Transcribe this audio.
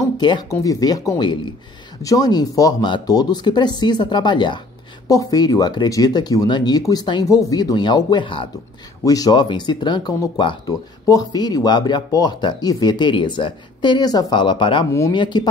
Quer conviver com ele. Johnny informa a todos que precisa trabalhar. Porfírio acredita que o Nanico está envolvido em algo errado. Os jovens se trancam no quarto. Porfírio abre a porta e vê Teresa. Teresa fala para a múmia que